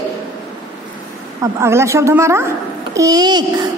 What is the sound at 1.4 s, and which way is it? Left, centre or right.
A child's voice, centre.